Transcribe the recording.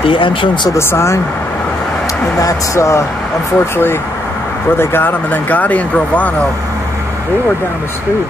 The entrance of the sign, and that's unfortunately where they got him. And then Gotti and Gravano, they were down the street.